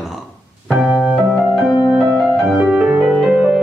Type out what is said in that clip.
Haben.